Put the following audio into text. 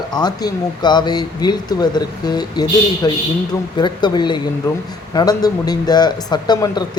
அதிமுகவை வீழ்த்துவதற்கு எதிரிகள் இன்றும் பிறக்கவில்லை என்றும், நடந்து முடிந்த சட்டமன்ற.